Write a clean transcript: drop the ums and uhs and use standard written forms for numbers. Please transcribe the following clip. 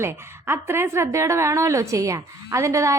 അത്രയും ശ്രദ്ധയോടെ വേണമല്ലോ ചെയ്യാൻ. അതിന്റെതായ.